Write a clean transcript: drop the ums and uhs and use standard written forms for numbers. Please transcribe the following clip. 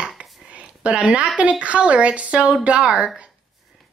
But I'm not going to color it so dark.